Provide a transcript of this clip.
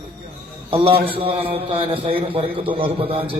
അള്ളാഹു സുബ്ഹാനഹു വ തആല ഖൈറും ബർക്കത്തും അല്ലാഹു പ്രദാനം.